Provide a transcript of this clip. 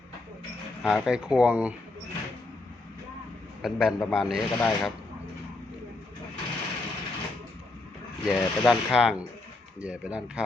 หาไขควง แบนๆประมาณนี้ก็ได้ครับ แย่ไปด้านข้างแย่ไปด้านข้าง